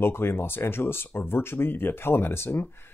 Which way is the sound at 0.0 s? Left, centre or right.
Left.